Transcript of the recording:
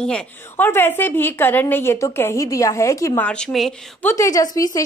है। और वैसे भी करण ने ये तो कह ही दिया है कि मार्च में वो तेजस्वी से।